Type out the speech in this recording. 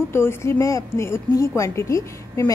तो इसलिए मैं अपनी उतनी ही क्वांटिटी में।